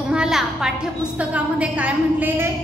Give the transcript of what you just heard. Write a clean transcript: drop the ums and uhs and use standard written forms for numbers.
तुम्हाला पाठ्यपुस्तकामध्ये काय म्हटलेलं आहे?